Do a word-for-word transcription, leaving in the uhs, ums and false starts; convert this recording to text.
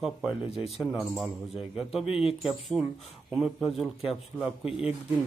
पहले जैसे नॉर्मल हो जाएगा। तभी ये capsule omeprazole capsule आपको एक दिन।